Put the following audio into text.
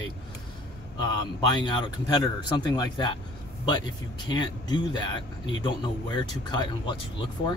Buying out a competitor, something like that. But if you can't do that and you don't know where to cut and what to look for,